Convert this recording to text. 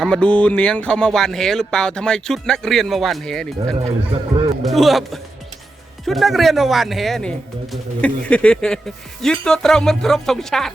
มาดูเนียงเขามาหว่านแหหรือเปล่าทำไมชุดนักเรียนมาหว่านแหนี่ท่าน ดูครับ ชุดนักเรียนมาหว่านแหนี่ ยืนตัวตรงมันครบธงชาติ